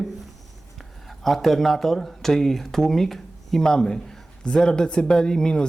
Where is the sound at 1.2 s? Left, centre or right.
Centre.